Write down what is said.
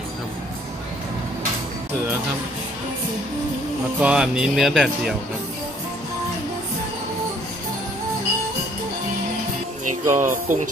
ครับ เสือครับ แล้วก็อันนี้เนื้อแดดเดียวครับ นี่ก็กุ้ง